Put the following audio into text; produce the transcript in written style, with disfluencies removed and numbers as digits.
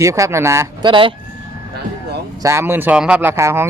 10 ครับนะ เท่าไหร่ 32 32,000 ครับ ราคาฮ้อง